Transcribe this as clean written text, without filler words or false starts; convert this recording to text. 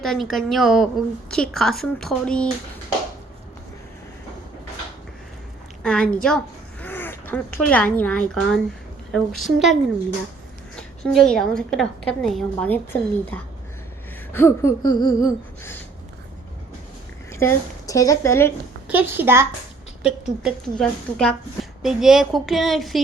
다니까요. 키 가슴털이 아니죠? 털이 아니라 이건 결국 심장입니다. 심장이 너무 색깔이 바뀌었네요. 망했습니다. 그래서 제작대를 캡시다. 뚝딱뚝딱 뚜닥 뚜닥. 네, 이제 곡괭이를.